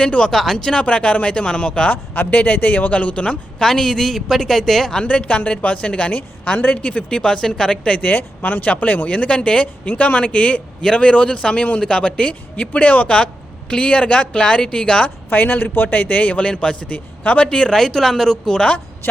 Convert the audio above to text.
ఒక అంచనా ప్రకారం అయితే మనం ఒక అప్డేట్ అయితే ఇవ్వగలుగుతున్నాం. కానీ ఇది ఇప్పటికైతే 100కి 100% కానీ 100కి 50% కరెక్ట్ అయితే మనం చెప్పలేము. ఎందుకంటే ఇంకా మనకి 20 రోజుల సమయం ఉంది కాబట్టి ఇప్పుడే ఒక క్లియర్గా క్లారిటీగా ఫైనల్ రిపోర్ట్ అయితే ఇవ్వలేని పరిస్థితి. కాబట్టి రైతులందరూ కూడా.